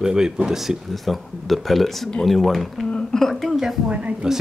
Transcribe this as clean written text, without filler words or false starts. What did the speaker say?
Where you put the seed just now? The pellets, only one. I think left one. I think.